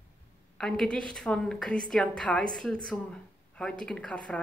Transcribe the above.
Ein Gedicht von Christian Theissl zum heutigen Karfreitag.